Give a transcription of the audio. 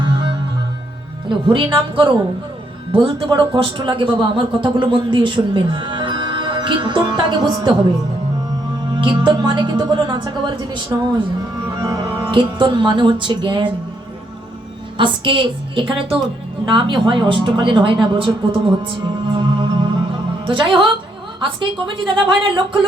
তাহলে হরি নাম করো, বলতে বড় কষ্ট লাগে বাবা, আমার কথাগুলো মন দিয়ে শুনবেন। কীর্তনটা আগে বুঝতে হবে। কীর্তন মানে কিন্তু কোনো নাচা গাওয়ার জিনিস নয়, কীর্তন মানে হচ্ছে জ্ঞান। আজকে এখানে তো নামই হয়, অষ্টকালীন হয় না, বছর প্রথম হচ্ছে। তো যাই হোক, আজকে এই কমিটি দাদা ভাইরা লক্ষ।